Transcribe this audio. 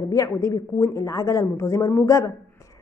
تربيع، ودي بتكون العجلة المنتظمة الموجبة.